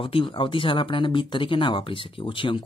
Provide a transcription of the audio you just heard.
આવતી સાલ આપણે આને બીજ તરીકે ના વાપરી શકીએ, ઓછી.